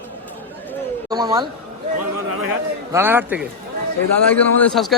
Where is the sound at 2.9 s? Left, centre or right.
Centre.